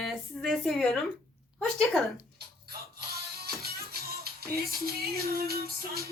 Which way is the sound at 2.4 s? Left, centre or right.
Right.